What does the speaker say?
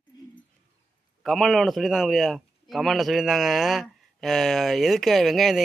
கமெண்டில் ஒன்று சொல்லியிருந்தாங்க பிரியா, கமெண்டில் சொல்லியிருந்தாங்க, எதுக்கு வெங்காயம்.